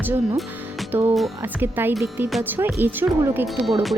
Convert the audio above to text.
জন্য। তো আজকে তাই দেখতেই পাচ্ছ এঁচোড়গুলোকে একটু বড় করে।